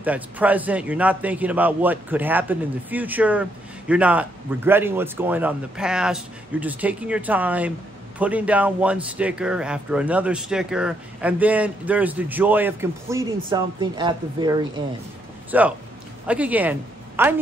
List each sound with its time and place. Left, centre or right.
0.0 s a woman's voice: centre